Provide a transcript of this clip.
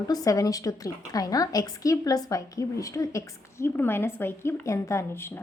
To 7:3 అయినా x cube plus y cube is to x cubed minus y cube ఎంత అని ఇచ్చినారు.